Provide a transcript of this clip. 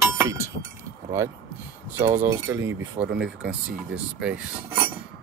Your feet. All right. So as I was telling you before, I don't know if you can see this space.